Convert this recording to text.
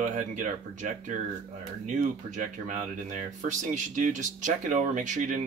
Go ahead and get our projector, our new projector mounted in there. First thing you should do, just check it over, make sure you didn't